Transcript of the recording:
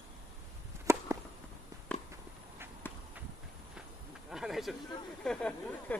あ、ナイス。